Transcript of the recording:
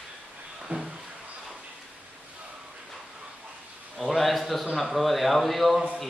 Hola, esto es una prueba de audio.